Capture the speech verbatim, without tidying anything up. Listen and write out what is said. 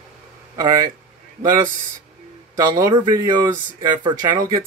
Alright, let us download our videos. If our channel gets